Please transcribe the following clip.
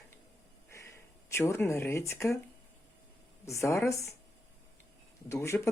Чорна редька зараз дуже.